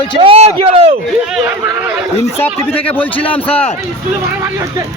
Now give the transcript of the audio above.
কি হলো? ইনসাফ টিভি থেকে বলছিলাম স্যার।